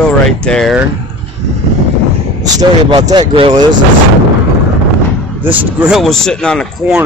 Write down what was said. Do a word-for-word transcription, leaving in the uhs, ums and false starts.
Right there. The story about that grill is, is this grill was sitting on the corner.